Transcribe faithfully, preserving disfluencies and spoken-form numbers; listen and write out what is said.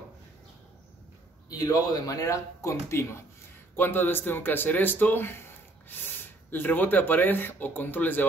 Y lo hago de manera continua. ¿Cuántas veces tengo que hacer esto? El rebote a pared o controles de